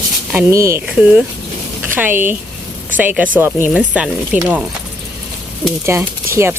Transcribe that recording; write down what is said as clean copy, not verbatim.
อันนี้คือไข่ใส่กระสอบนี่มันสั่นพี่น้อง นี่จ้ะเทียบ